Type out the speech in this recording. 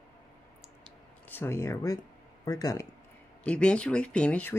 So yeah, we're gonna eventually finish with.